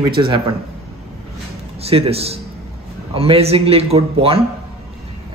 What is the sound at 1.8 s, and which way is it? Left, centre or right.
A man's voice, centre.